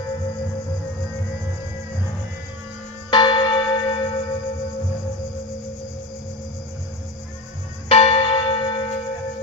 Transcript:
(no speech)